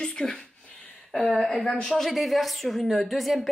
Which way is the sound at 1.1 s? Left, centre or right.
Centre.